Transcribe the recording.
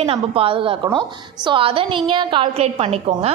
நம்ம பாதுகாக்கணும். ஸோ அதை நீங்கள் கால்குலேட் பண்ணிக்கோங்க.